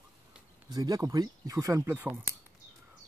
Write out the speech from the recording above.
Vous avez bien compris, il faut faire une plateforme.